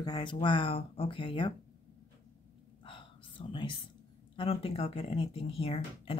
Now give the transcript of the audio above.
Guys, wow. Okay, yep. Oh, so nice. I don't think I'll get anything here. And